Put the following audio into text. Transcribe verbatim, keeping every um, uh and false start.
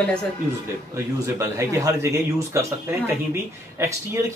है sir. Usable है कि हर जगह यूज कर सकते हैं, हाँ। कहीं भी एक्सटीरियर।